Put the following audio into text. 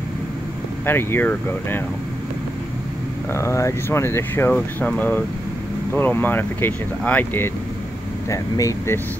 About a year ago now. I just wanted to show some of the little modifications I did that made this